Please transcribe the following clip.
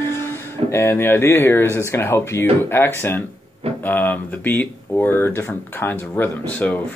And the idea here is it's going to help you accent the beat or different kinds of rhythms. So